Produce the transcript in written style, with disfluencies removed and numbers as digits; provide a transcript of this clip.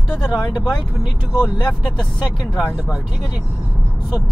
After the roundabout, we need to go left at the second roundabout. ठीक है जी। So.